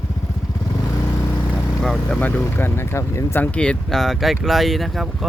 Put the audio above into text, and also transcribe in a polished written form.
ครับเราจะมาดูกันนะครับ เห็นสังเกตไกลๆนะครับก็